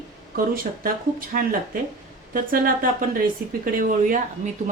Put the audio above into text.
करू शकता, खूप छान लागते. तर चला आता आपण रेसिपीकडे वळूया. मी तुम्हाला